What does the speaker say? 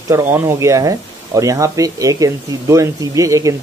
On हो गया है और यहाँ पे एक NC, दो NCB है, एक।